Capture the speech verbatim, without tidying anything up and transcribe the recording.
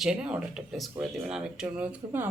জেনে অর্ডারটা প্লেস করে দেবেন। আরেকটা অনুরোধ করবো।